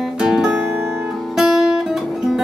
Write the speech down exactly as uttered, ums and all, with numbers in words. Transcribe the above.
(no speech)